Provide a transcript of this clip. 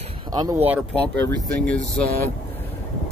On the water pump, everything is